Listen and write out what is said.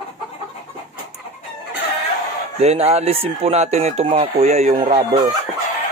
Then aalisin po natin ito mga kuya, yung rubber.